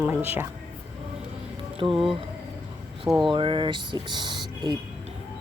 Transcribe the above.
Man siya. 2, 4, 6, 8.